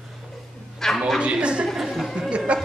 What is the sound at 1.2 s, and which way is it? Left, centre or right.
Speech, right.